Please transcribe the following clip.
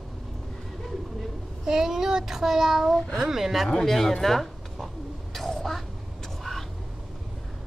Il y a une autre là-haut. Ah, mais il y en a combien? Il y en a trois. Trois. Trois.